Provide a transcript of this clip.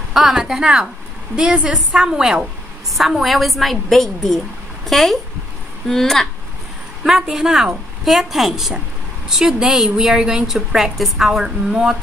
Ó, maternal, this is Samuel. Samuel is my baby, ok? Mwah. Maternal, pay attention. Today we are going to practice our motor.